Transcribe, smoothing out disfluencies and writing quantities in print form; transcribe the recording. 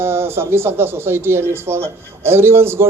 service of the society and it's for everyone's good.